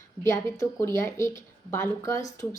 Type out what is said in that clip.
ব্যাপিত করিয়া এক বালুকা স্তূপ।